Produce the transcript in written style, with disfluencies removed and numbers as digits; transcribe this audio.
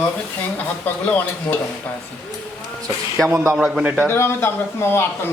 হবে, ঠ্যাং হাত পাগুলো অনেক মোটা মোটা আছে। আচ্ছা, কেমন দাম রাখবেন এটা? এটার আমি দাম রাখছি মামা 58।